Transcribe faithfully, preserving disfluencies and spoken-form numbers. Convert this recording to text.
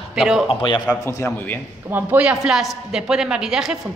Pero La ampolla flash funciona muy bien. Como ampolla flash después del maquillaje funciona.